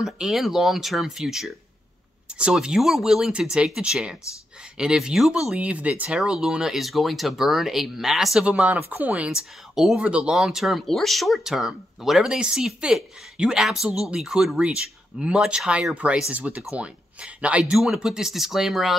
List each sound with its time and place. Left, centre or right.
0.0 s speech: centre
2.2 s speech: centre
6.0 s speech: centre
8.5 s speech: right
10.3 s speech: centre
15.9 s speech: right
17.7 s speech: centre